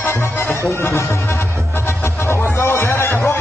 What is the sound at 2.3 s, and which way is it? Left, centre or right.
Music, left.